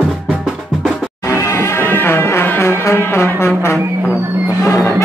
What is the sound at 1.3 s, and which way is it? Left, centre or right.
Music, left.